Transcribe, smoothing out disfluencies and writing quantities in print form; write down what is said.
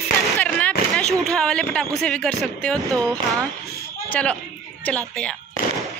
Fun करना है बिना शूट वाले पटाखों से भी कर सकते हो। तो हाँ चलो चलाते हैं।